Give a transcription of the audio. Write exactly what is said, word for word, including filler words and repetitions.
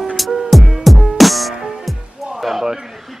On both.